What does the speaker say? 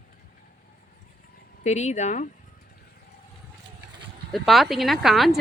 தெரியுதா? இது பார்த்தீங்கன்னா காஞ்சி.